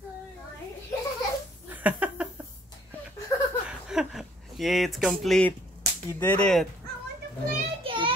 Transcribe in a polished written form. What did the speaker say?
Yay, it's complete. You did it. I want to play again.